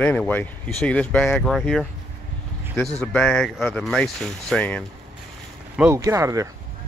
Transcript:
Anyway, you see this bag right here? This is a bag of the mason sand. Move, get out of there.